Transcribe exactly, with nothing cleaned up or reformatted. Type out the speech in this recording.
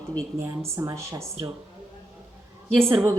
विज्ञान, समाजशास्त्र या सर्व.